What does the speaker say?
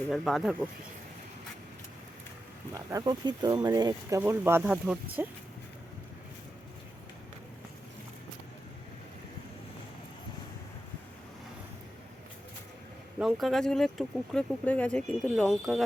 এবার বাঁধাকপি, বাঁধাকপি তো মানে কেবল বাঁধা ধরছে। লঙ্কা গাছগুলো একটু কুকড়ে কুকড়ে গেছে, কিন্তু লঙ্কা গাছ।